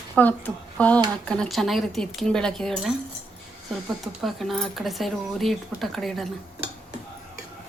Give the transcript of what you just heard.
ತುಪ್ಪ ಹಾಕೋಣ, ಚೆನ್ನಾಗಿರುತ್ತೆ. ಇದ್ಕಿನ ಬೇಳೆ ಹಾಕಿದೀವಲ್ಲ, ಸ್ವಲ್ಪ ತುಪ್ಪ ಹಾಕೋಣ. ಆ ಕಡೆ ಸೈಡು ಉರಿ ಇಟ್ಬಿಟ್ಟು ಆ ಕಡೆ ಇಡೋಣ.